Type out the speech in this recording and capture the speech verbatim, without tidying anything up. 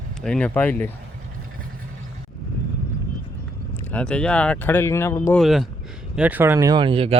તો એને પાઈ લે. હા, તો જા, આ ખડેલીને આપણે બહુ અઠવાડિયાની હેવાણી છે.